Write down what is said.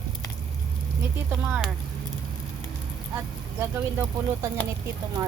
Ni Tito Mar. At gagawin daw pulutan niya ni Tito Mar.